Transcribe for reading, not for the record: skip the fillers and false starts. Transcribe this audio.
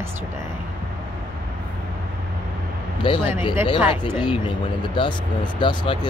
Yesterday. They like the evening when in the dusk, when it's dusk like this.